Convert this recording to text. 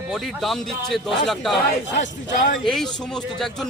বডির দাম দিচ্ছে 10 লাখ টাকা। এই সমস্ত যে একজন।